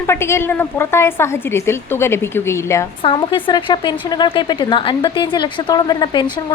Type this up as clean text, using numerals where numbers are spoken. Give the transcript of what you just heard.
പട്ടികയിൽ നിന്നും പുറത്തായ സാഹചര്യത്തിൽ തുക ലഭിക്കുകയില്ല. സാമൂഹ്യ സുരക്ഷാ പെൻഷനുകൾ കൈപ്പറ്റുന്ന 55 ലക്ഷത്തോളം വരുന്ന പെൻഷൻ.